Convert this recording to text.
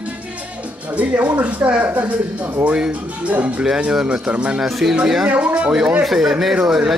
La línea 1 sí está seleccionada. Hoy cumpleaños de nuestra hermana Silvia, hoy 11 de enero del